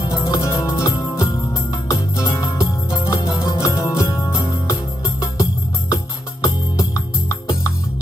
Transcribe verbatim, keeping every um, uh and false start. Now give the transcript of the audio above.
(no speech)